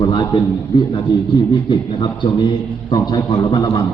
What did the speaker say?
คนร้ายเป็นวินาทีที่วิกฤตนะครับช่วงนี้ต้องใช้ความระมัดระวัง